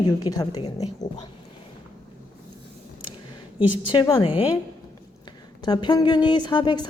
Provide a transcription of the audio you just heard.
6이 답이 되겠네. 5번. 27번에 자, 평균이 400.